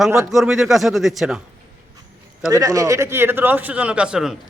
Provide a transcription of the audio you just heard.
সংবাদকর্মীদের কাছে তো দিচ্ছে না। এটা কি? এটা তো রহস্যজনক আচরণ।